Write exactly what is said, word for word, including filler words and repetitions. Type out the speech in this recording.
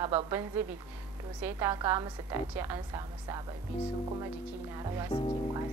Sababbin zubi, to sai ta kawo musu ta ce an samu sababbi, su kuma jiki na rawa suke kwasa.